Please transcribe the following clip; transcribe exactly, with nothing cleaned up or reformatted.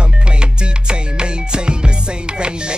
Complain, detain, maintain the same reign.